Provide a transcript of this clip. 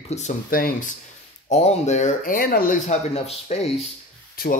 Put some things on there and at least have enough space to